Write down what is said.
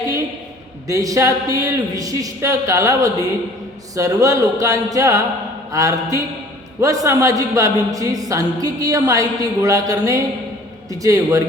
की देशातील विशिष्ट कालावधीत सर्व लोकांच्या आर्थिक व सामाजिक बाबींची सांख्यिकीय माहिती गोळा करणे, तिचे वर्गीकरण.